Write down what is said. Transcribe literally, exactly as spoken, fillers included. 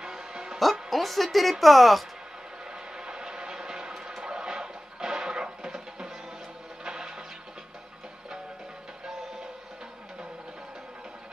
Hop, on se téléporte.